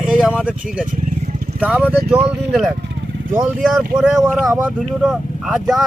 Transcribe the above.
এই আমাদের ঠিক আছে। তা বাদে জল দিয়ে দিলেন, জল দেওয়ার পরে ওরা আবার ধুলো আর যা।